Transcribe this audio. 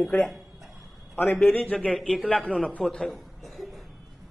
નીકળ્યા અને બેની જગ્યાએ 1 લાખનો નફો થયો.